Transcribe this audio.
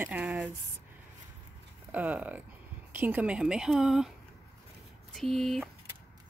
As King Kamehameha T.